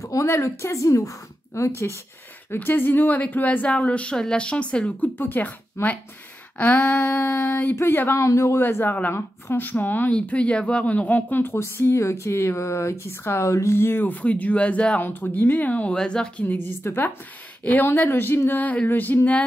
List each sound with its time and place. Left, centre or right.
0.0 s a sound: left
0.3 s a woman's voice: left
2.5 s speech: left; by 5.1 s centre
5.1 s speech: left
8.2 s a woman's voice: left
8.5 s speech: left
10.1 s speech: left
15.0 s speech: left; by 16.4 s centre
16.4 s speech: left
18.1 s speech: left